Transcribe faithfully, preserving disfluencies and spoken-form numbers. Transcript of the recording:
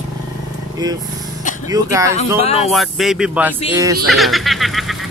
If you guys don't know what baby bus is, ayan.